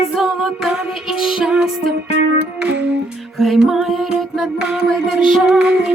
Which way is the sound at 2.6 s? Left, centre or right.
Right.